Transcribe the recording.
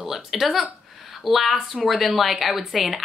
Lips. It doesn't last more than like, I would say an